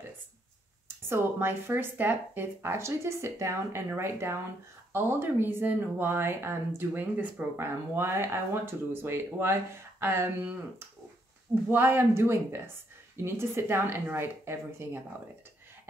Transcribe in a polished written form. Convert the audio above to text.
So my first step is actually to sit down and write down all the reason why I'm doing this program, why I want to lose weight, why I'm doing this. You need to sit down and write everything about it.